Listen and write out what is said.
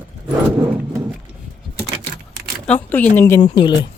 เอ้าตู้เย็นยังเย็นอยู่เลย